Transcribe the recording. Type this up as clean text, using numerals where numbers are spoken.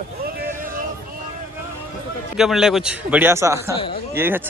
क्या मिल रहा है कुछ बढ़िया सा? ये भी अच्छा।